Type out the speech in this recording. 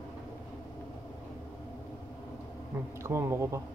응, 그만 먹어봐.